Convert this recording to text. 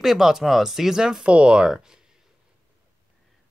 About Tomorrow, Season 4.